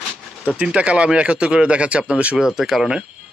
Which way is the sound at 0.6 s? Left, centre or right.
Centre.